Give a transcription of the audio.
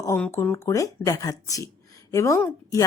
অঙ্কন করে দেখাচ্ছি এবং।